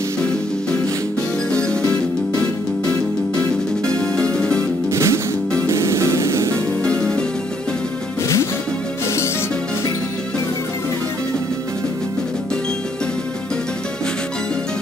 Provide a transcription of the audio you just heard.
(no speech)